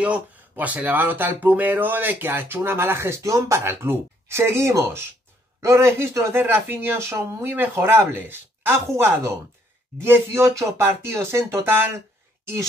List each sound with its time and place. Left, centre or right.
0.0 s speech: right
3.2 s a sound: right
3.6 s speech: right
7.0 s speech: right
7.4 s speech: right
10.3 s a sound: right
10.9 s speech: right